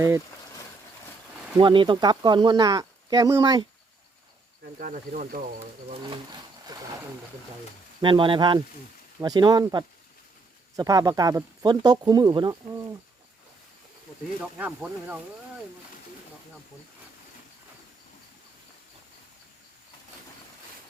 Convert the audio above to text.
งวดนี้ต้องกลับก่อน งวดหน้าแก้มือใหม่ แผนการน่ะสินอนต่อ แต่ว่ามันอากาศมันบ่เป็นใจ แม่นบ่นายพราน ว่าสินอน พัดสภาพอากาศพัดฝนตกคู่มื้อพุ้นเนาะ โอ้ บ่ตีดอกยามฝนพี่น้องเอ้ย บ่ตีดอกยามฝน